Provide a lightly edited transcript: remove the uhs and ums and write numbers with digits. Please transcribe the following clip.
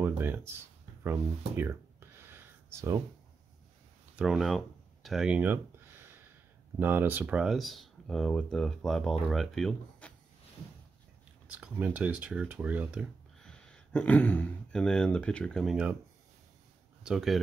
Advance from here. So, thrown out, tagging up. Not a surprise with the fly ball to right field. It's Clemente's territory out there. And then the pitcher coming up. It's okay to